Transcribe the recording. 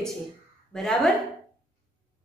છે, બરાબર?